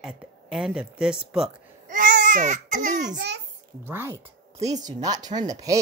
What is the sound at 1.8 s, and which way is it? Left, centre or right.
Baby cry, right.